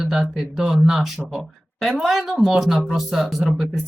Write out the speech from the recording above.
Додати до нашого таймлайну, можна просто зробити.